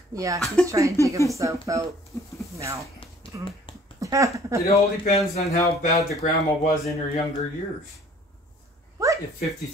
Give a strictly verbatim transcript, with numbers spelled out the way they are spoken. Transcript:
Yeah, he's trying to dig himself out now. It all depends on how bad the grandma was in her younger years. What? If fifty.